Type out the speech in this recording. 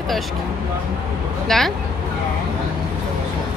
Картошки. Да?